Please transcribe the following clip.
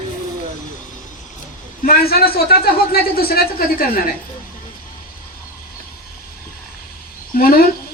माणसाला स्वतःच होत नाही ते दुसऱ्याचं कधी करणार आहे? म्हणून.